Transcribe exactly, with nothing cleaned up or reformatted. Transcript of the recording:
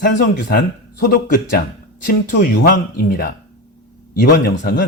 산성규산, 소독끝장, 침투 유황입니다. 이번 영상은